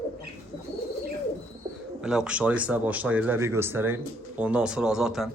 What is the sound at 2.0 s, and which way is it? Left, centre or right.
A man's voice, centre.